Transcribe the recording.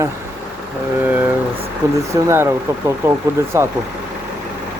З кондиціонера, тобто того конденсату.